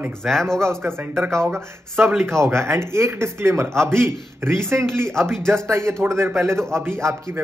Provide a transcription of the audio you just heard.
Exam होगा, उसका centre कहाँ होगा, सब लिखा होगा। एंड एक डिस्क्लेमर, अभी रिसेंटली, अभी जस्ट I है थोड़ी देर पहले, तो अभी आपकी।